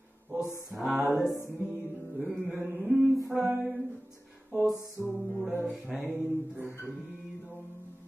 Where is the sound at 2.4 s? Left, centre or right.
Right.